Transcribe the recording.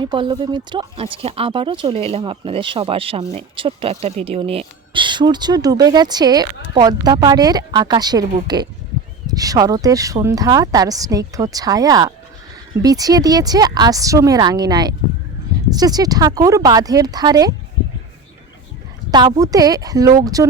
পল্লবী মিত্র, আজকে আবারও চলে এলাম আপনাদের সবার সামনে ছোট্ট একটা ভিডিও নিয়ে। সূর্য ডুবে গেছে পদ্মাপাড়ের আকাশের বুকে। শরতের সন্ধ্যা তার স্নিগ্ধ ছায়া বিছিয়ে দিয়েছে আশ্রমের আঙিনায়। শ্রী শ্রী ঠাকুর বাঁধের ধারে তাঁবুতে লোকজন।